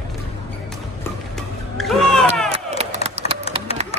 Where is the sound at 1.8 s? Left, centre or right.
Centre.